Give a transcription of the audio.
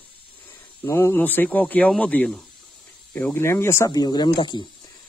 Não sei qual que é o modelo. O Guilherme ia saber, o Guilherme tá aqui.